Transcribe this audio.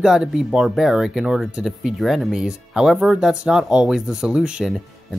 Gotta be barbaric in order to defeat your enemies. However, that's not always the solution, and